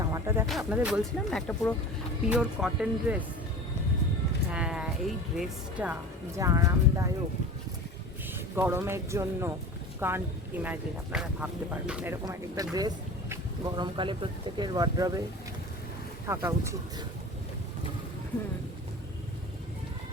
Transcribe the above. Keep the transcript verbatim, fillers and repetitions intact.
জামাটা দেখা, আপনাদের বলছিলাম না একটা পুরো pure cotton dress. হ্যাঁ, এই ড্রেসটা যা আরামদায়ক গরমের জন্য, কান্ট ইম্যাজিন, আপনারা ভাবতে পারবেন না। এরকম এক একটা ড্রেস গরমকালে প্রত্যেকের ওয়ার্ড্রবে থাকা উচিত। হুম।